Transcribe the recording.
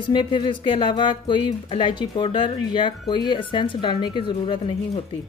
इसमें फिर इसके अलावा कोई इलायची पाउडर या कोई एसेंस डालने की ज़रूरत नहीं होती।